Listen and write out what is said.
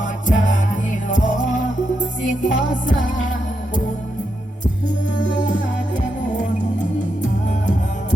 ชาตินี้หนอ สิขอสร้างบุญ เพื่อจะหนุน